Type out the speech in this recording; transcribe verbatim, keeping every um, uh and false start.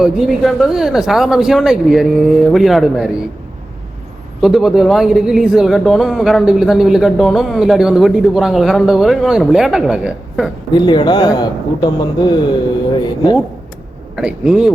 ஜீவிக்கிறது என்ன சாதாரண விஷயம் நினைக்கிறியா நீ? வெளிநாடு மாதிரி சொத்து பத்துகள் வாங்கியிருக்கு, லீசுகள் கட்டணும், கரண்ட் பில்லு தண்ணி பில்லு கட்டணும், இல்லாட்டி வந்து வெட்டிட்டு போகிறாங்க கரண்ட் வர விளையாட்டா கிடக்கு. இல்லையடா, கூட்டம் வந்து என்ன? கூ- அடே நீ.